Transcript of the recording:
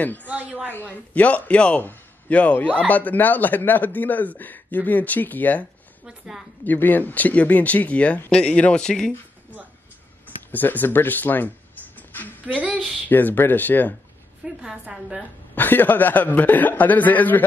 Well, you are one. Yo, yo, yo, yo, I'm about to now, like, now Dina is, you're being cheeky, yeah? What's that? You're being cheeky, yeah? You know what's cheeky? What? It's a British slang. British? Yeah, it's British, yeah. Free Palestine, bro. Yo, that, I didn't say Israel.